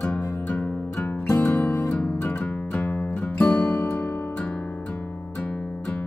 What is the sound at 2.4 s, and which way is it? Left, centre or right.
Music, centre.